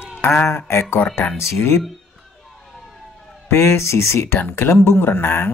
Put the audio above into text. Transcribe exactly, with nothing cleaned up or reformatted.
A. Ekor dan sirip, B. Sisik dan gelembung renang.